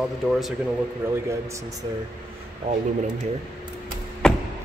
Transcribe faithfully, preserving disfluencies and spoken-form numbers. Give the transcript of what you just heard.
All the doors are gonna look really good since they're all aluminum here.